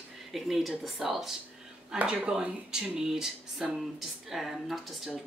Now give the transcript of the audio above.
It needed the salt. And you're going to need some, not distilled.